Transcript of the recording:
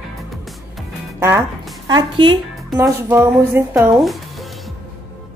Tá? Aqui nós vamos, então,